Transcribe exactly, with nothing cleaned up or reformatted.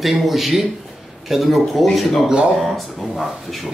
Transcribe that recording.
Tem Mogi, que é do meu coach, do Glauco. Nossa, vamos lá, fechou.